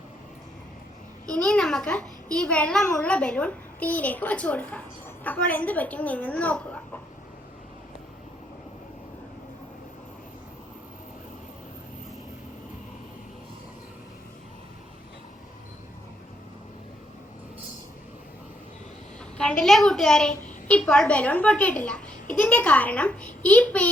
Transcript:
ഇനി നമുക്ക് ഈ വെള്ളമുള്ള ബലൂൺ തീയിലേക്ക് വെച്ചു കൊടുക്കാം. അപ്പോൾ എന്ത് പറ്റും നിങ്ങൾ നോക്കുക. കണ്ടില്ലേ കൂട്ടുകാരെ, ഇപ്പോൾ ബലൂൺ പൊട്ടിയിട്ടില്ല. ഇതിന്റെ കാരണം ഈ